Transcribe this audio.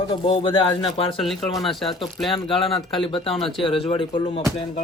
તો બહુ બધા આજના પાર્સલ નીકળવાના છે. આ તો પ્લેન ગાળાના જ ખાલી બતાવવાના છે. રજવાડી પલ્લુમાં પ્લેન.